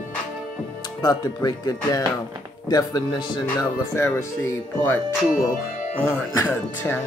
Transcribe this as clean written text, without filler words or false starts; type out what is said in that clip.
About to break it down. Definition of a Pharisee, part 2 on town.